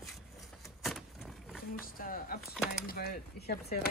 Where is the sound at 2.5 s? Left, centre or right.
Centre.